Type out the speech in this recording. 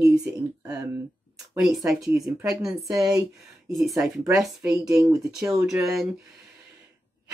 Use it in, when it's safe to use in pregnancy, is it safe in breastfeeding with the children?